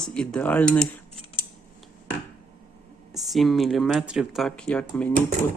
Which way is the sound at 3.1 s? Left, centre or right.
Centre.